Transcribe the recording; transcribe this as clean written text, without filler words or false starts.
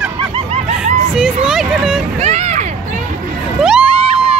She's liking it. Woo!